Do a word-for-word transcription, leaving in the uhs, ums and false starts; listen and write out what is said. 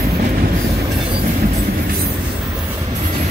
(no speech)